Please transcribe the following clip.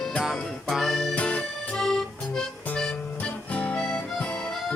ดังปัง